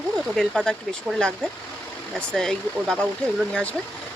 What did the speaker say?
তো বেলপাতা একটু বেশি করে লাগবে। ব্যাস, এই ওর বাবা উঠে এগুলো নিয়ে আসবে।